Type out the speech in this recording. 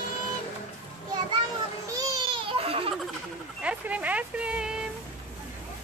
Siapa mau beli? Es krim, es krim.